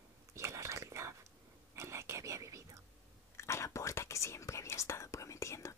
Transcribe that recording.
y a la realidad en la que había vivido, a la puerta que siempre había estado prometiendo.